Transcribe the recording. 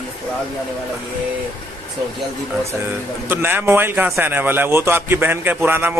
थोड़ा भी आने वाला ये, सो जल्दी बहुत सारी। तो नया मोबाइल कहाँ से आने वाला है? वो तो आपकी बहन का पुराना।